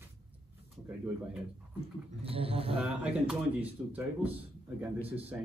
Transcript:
Okay, do it by head. I can join these two tables. Again, this is same.